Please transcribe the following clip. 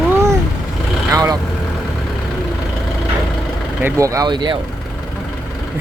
เอาหรอก ไม่บวกเอาอีกแล้ว